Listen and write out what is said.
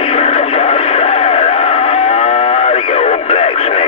Audio Black Snake.